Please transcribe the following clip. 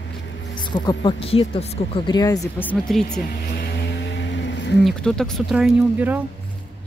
Сколько пакетов, сколько грязи. Посмотрите. Никто так с утра и не убирал.